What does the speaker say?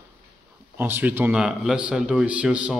Ensuite, on a la salle d'eau ici au centre.